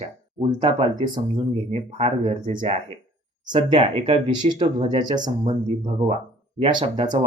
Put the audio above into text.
उलथापालथी समजून घेणे फार गरजेचे आहे. सध्या एका विशिष्ट ध्वजाच्या संबंधी भगवा या शब्दाचा.